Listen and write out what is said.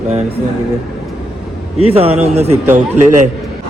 Plants നോക്കിക്കേ. ഈ സാധനം ഒന്ന് സിറ്റ് ഔട്ടിൽ അല്ലേ?